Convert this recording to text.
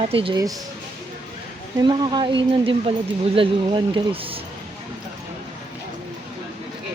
Ate Jess. May makakainan din pala di bulaluhan, guys.